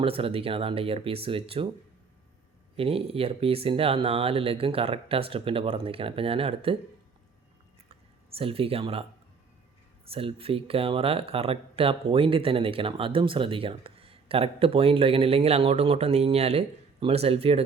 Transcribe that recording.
നമ്മൾ ശ്രദ്ധിക്കണം. അതാണ്ട് ഇയർ പീസ് വെച്ചു. ഇനി ഇയർ പീസിന്റെ ആ 4 ലെഗും കറക്റ്റ് ആ സ്ട്രിപ്പിന്റെ പുറത്ത് നിൽക്കണം. അപ്പോൾ ഞാൻ അടുത്ത് selfie camera correct ആ പോയിൻറ്റിൽ തന്നെ നിൽക്കണം, അതും ശ്രദ്ധിക്കണം. കറക്റ്റ് പോയിൻറ്റിൽ വയ്ക്കണം, ഇല്ലെങ്കിൽ അങ്ങോട്ടും ഇങ്ങോട്ടും നീങ്ങിയാൽ നമ്മൾ സെൽഫി.